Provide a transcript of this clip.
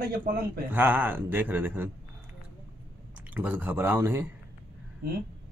ये पलंग पे। हाँ, देख रहे, देख रहे, बस घबराओ नहीं।